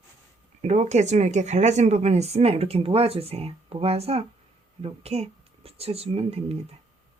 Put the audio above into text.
이렇게 좀 이렇게 갈라진 부분이 있으면 이렇게 모아주세요. 모아서 이렇게 붙여주면 됩니다.